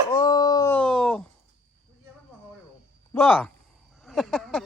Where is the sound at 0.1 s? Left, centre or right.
Centre.